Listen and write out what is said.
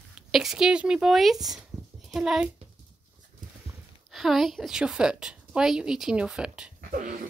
Excuse me, boys. Hello. Hi, that's your foot. Why are you eating your foot?